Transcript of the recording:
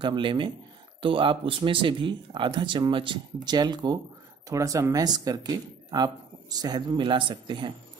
गमले में, तो आप उसमें से भी आधा चम्मच जेल को थोड़ा सा मैश करके आप शहद में मिला सकते हैं।